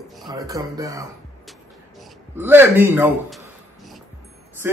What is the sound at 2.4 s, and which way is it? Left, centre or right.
A man's voice, centre.